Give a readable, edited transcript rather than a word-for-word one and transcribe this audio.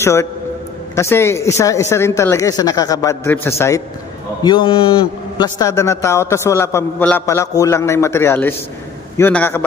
Short, kasi isa rin talaga sa nakaka-bad trip sa site. Yung plastada na tao, tapos wala pala, kulang na yung materialis. Yun, nakaka